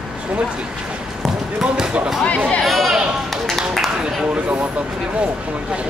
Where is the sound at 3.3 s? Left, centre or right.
Centre.